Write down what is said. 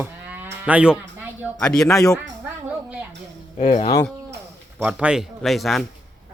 นายก นายก อดีตนายก ว่างลงแล้วเดี๋ยวนี้ เออเอาปลอดภัยไร้สาร